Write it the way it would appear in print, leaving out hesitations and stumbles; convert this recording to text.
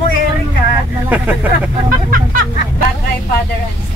Erica. Kay father and